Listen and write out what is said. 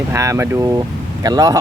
พามาดูกระรอก